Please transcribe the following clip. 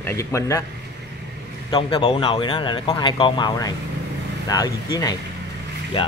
Là giật mình đó. Trong cái bộ nồi đó là nó có hai con màu này là ở vị trí này và.